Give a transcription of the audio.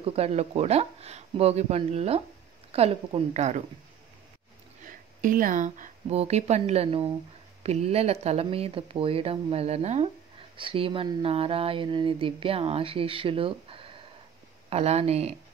కర్రలు కూడా భోగి పండ్లలో కలుపుకుంటారు. ఇలా భోగి పండ్లను పిల్లల తల మీద పోయడం వలన శ్రీమన్నారాయణుని దివ్య ఆశీస్సులు, అలానే.